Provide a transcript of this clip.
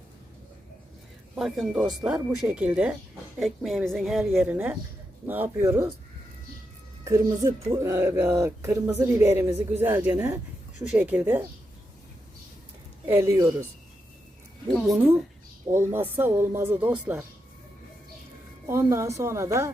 Bakın dostlar, bu şekilde ekmeğimizin her yerine ne yapıyoruz? Kırmızı biberimizi güzelce şu şekilde eliyoruz. Bu bunun olmazsa olmazı dostlar. Ondan sonra da.